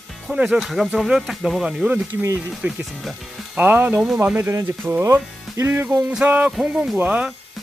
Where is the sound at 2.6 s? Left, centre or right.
Right.